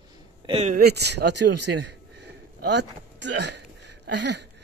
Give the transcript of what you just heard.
Evet, atıyorum seni. Attı.